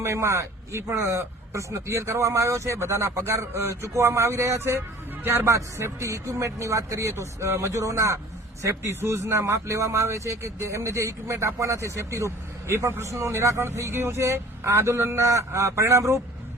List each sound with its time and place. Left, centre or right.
0.0 s a man's voice: right
5.5 s a man's voice: right